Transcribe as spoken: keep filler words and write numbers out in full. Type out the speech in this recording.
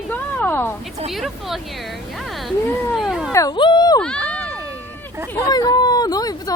God. It's beautiful here. Yeah. Yeah. 오! Oh my God. 너무 예쁘죠?